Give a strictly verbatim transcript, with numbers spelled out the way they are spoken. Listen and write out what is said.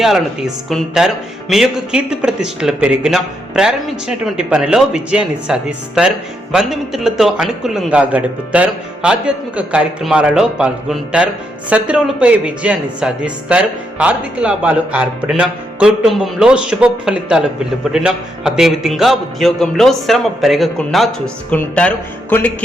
నిర్ణయాలను తీసుకుంటారు. మీ యొక్క కీర్తి ప్రతిష్టలు పెరిగిన ప్రారంభించినటువంటి పనిలో విజయాన్ని సాధిస్తారు. బంధుమిత్రులతో అనుకూలంగా గడుపుతారు. ఆధ్యాత్మిక కార్యక్రమాలలో పాల్గొంటారు. శత్రువులపై విజయాన్ని సాధిస్తారు. ఆర్థిక లాభాలు ఏర్పడిన కుటుంబంలో శుభ ఫలితాలు వెలువడిన అదేవిధంగా ఉద్యోగంలో శ్రమ పెరగకుండా చూసుకుంటారు. కొన్ని.